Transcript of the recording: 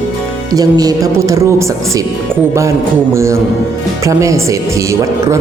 ยังมีพระพุทธรูปศักดิ์สิทธิ์คู่บ้านคู่เมือง พระแม่เศรษฐีวัดร่อน